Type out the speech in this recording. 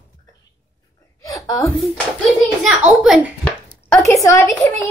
Good thing it's not open. Okay, so I became a